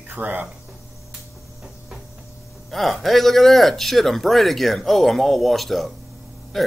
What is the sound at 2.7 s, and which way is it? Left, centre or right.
Speech, centre.